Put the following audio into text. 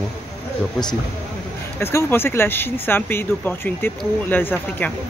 J'apprécie. Est-ce que vous pensez que la Chine, c'est un pays d'opportunité pour les Africains?